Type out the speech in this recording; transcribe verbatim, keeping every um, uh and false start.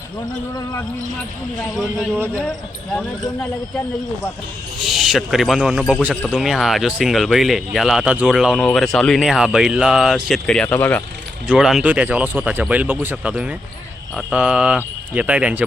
दोन जोडून लागली. शेतकरी बांधवांनो, बघू शकता तुम्ही, हा जो सिंगल बैल आहे याला आता जोड लावणं वगैरे चालू आहे. नाही, हा बैलला शेतकरी आता बघा जोड आणतोय त्याच्यावाला स्वतःच्या बैल. बघू शकता तुम्ही, आता येत आहे त्यांचे.